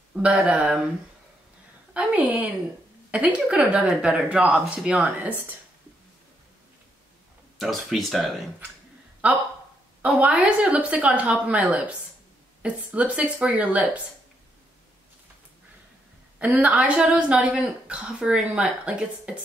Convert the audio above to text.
But I mean, I think you could have done a better job, to be honest. That was freestyling. Oh, why is there lipstick on top of my lips? It's lipstick's for your lips. And then the eyeshadow is not even covering my, like, it's